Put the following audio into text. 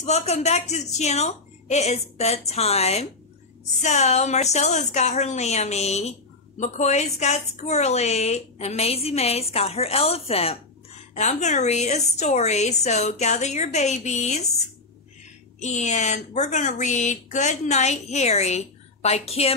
Welcome back to the channel. It is bedtime. So Marcella's got her Lammy, McCoy's got Squirrely, and Maisie May's got her elephant. And I'm going to read a story, so gather your babies. And we're going to read Good Night, Harry by Kim.